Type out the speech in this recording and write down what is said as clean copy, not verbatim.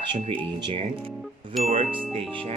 Reagent, the workstation.